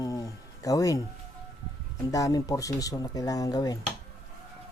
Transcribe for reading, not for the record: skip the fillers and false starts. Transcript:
Gawin. Ang daming proseso na kailangan gawin.